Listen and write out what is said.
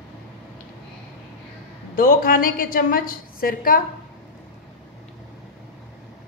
2 खाने के चम्मच सिरका।